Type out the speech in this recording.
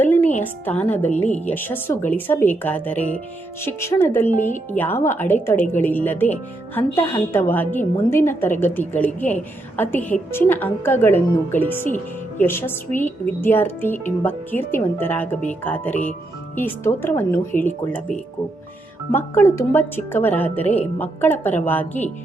ಮೊದಲನೆಯ ಸ್ಥಾನದಲ್ಲಿ ಯಶಸ್ಸು ಗಳಿಸಬೇಕಾದರೆ ಶಿಕ್ಷಣದಲ್ಲಿ ಯಾವ ಅಡೆತಡೆಗಳಿಲ್ಲದೆ ಹಂತ ಹಂತವಾಗಿ ಮುಂದಿನ ತರಗತಿಗಳಿಗೆ ಅತಿ ಹೆಚ್ಚಿನ ಅಂಕಗಳನ್ನು ಗಳಿಸಿ ಯಶಸ್ವಿ ವಿದ್ಯಾರ್ಥಿ ಎಂಬ ಕೀರ್ತಿವಂತರಾಗಬೇಕಾದರೆ ಈ ಸ್ತೋತ್ರವನ್ನು ಹೇಳಿಕೊಳ್ಳಬೇಕು. ಮಕ್ಕಳು ತುಂಬ ಚಿಕ್ಕವರಾದರೆ ಮಕ್ಕಳ ಪರವಾಗಿ.